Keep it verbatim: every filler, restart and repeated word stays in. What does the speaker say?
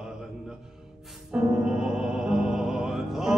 For the